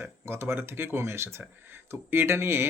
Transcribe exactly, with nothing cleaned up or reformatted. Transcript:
গতবারের থেকে কমে এসেছে। তো এটা নিয়ে।